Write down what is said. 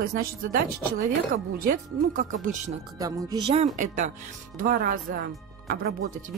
Значит, задача человека будет, ну, как обычно, когда мы уезжаем, это 2 раза обработать.